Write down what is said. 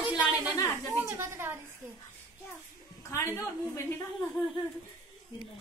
खिलाने देना, हट जा पीछे। मत डाल इसके। खाने दो और मुंह में नहीं डालना।